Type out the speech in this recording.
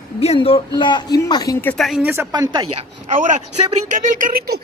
Viendo la imagen que está en esa pantalla. Ahora se brinca del carrito.